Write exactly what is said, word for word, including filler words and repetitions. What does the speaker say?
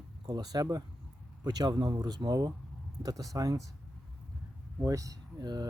Коло себе, почав нову розмову Data Science. Ось. Е,